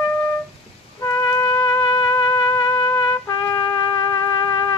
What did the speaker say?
(no speech)